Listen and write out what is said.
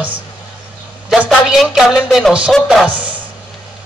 Ya está bien que hablen de nosotras.